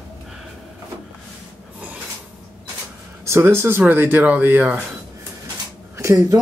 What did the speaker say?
So this is where they did all the, okay, don't.